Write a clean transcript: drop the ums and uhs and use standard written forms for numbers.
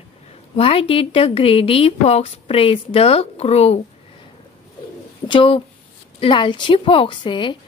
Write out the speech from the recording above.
Why did the greedy fox praise the crow? जो लालची fox है।